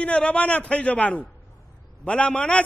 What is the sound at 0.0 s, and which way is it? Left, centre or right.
A man's voice, centre.